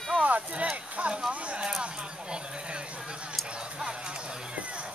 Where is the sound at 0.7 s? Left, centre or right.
Right.